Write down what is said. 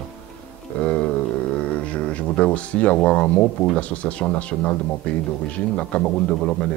Je voudrais aussi avoir un mot pour l'association nationale de mon pays d'origine, la Cameroon Development.